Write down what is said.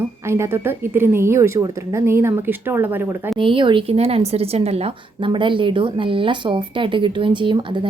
അതിന്റെ അകത്തോട്ട് ഇത്തിരി നെയ്യ് ഒഴിച്ച് കൊടുത്തിട്ടുണ്ട്. നെയ്യ് നമുക്ക് ഇഷ്ടമുള്ള പോലെ കൊടുക്കാം. നെയ്യ് ഒഴിക്കുന്നതിനനുസരിച്ചുണ്ടല്ലോ നമ്മുടെ ലഡു നല്ല സോഫ്റ്റായിട്ട് കിട്ടുകയും ചെയ്യും. അത്.